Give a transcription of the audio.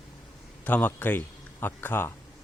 தமக்கை, அக்கா.